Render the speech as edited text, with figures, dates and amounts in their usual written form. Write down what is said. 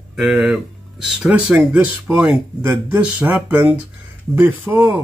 Stressing this point that this happened before.